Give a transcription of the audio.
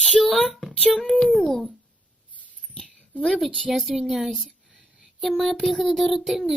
Що? Чому? Вибач, я звільняюся. Я маю поїхати до родини.